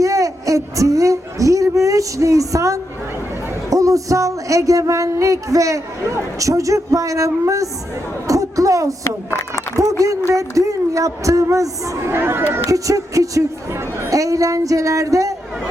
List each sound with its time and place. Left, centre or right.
0.0 s a sound: right
3.7 s speech: right
8.3 s a sound: right
9.7 s speech: right
12.1 s speech: right
12.7 s speech: right